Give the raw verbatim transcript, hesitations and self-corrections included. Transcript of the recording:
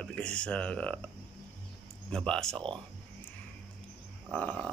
Sabi kasi sa uh, nabasa ko, uh,